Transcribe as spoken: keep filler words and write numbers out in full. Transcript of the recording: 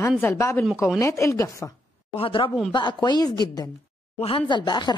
هنزل بقى بالمكونات الجافة وهضربهم بقى كويس جدا، وهنزل بآخر.